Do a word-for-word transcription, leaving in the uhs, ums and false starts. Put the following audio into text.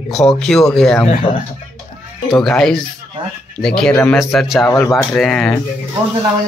खोखी हो गया हमको। तो गाइस देखिए रमेश सर चावल बांट रहे हैं।